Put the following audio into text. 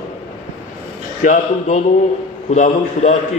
क्या तुम दोनों खुदावंद खुदा की